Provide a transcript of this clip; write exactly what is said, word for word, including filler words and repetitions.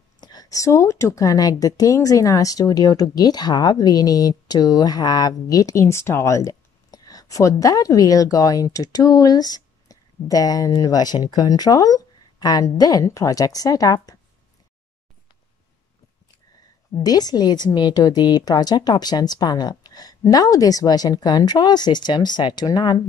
So to connect the things in RStudio to GitHub, we need to have Git installed. For that, we'll go into Tools, then Version Control, and then Project Setup. This leads me to the Project Options panel. Now this version control system set to none.